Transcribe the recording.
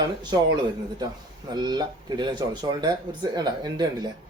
ആണ് ഷോൾ വരുന്നത് കേട്ടോ. നല്ല കിടിലൻ ഷോൾ. ഷോളിന്റെ ഒരു എൻഡ് കണ്ടില്ലേ?